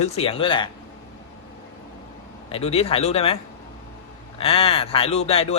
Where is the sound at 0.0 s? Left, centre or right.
Centre.